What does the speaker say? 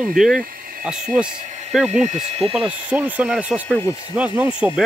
Responder as suas perguntas, estou para solucionar as suas perguntas. Se nós não soubermos,